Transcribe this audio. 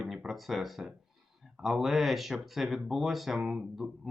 Процеси. Але щоб це відбулося,